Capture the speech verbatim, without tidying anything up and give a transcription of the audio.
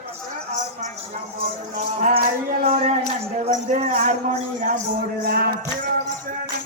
அரியலூர நண்டு வந்து ஹார்மோனியம் போடுதா.